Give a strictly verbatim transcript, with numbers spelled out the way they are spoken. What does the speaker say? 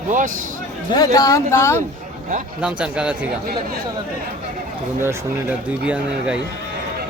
বস। দাম দাম দাম চান কাকা থেকে? তো বন্ধুরা শুনুন, এটা দুই বিয়ানের গাই।